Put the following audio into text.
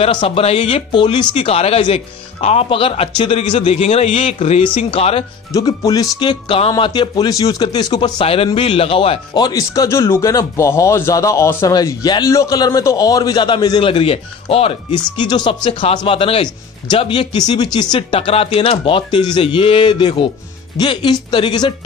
वगैरह सब बनाई है। ये पुलिस की कार है गाइस एक, आप अगर अच्छे तरीके से देखेंगे ना, ये एक रेसिंग कार है जो कि पुलिस के काम आती है, पुलिस यूज करती है। इसके ऊपर सायरन भी लगा हुआ है और इसका जो लुक है ना बहुत ज्यादा ऑसम है। येलो कलर में तो और भी ज्यादा अमेजिंग लग रही है। और इसकी जो सबसे खास बात है ना गाइस, जब ये किसी भी चीज से टकराती है ना बहुत तेजी से, ये देखो ये इस तरीके से।